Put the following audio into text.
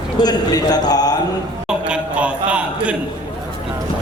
ขึ้นประดิษฐานร่วมกันก่อสร้างขึ้น